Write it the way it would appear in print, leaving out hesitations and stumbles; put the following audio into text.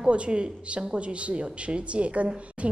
过去生过去世有持戒跟听。